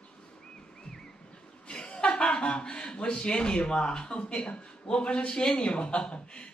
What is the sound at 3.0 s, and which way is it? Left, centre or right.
Speech, left.